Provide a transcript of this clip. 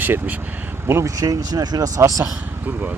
Şey etmiş. Bunu bir şeyin içine şöyle sarsak. Dur bari.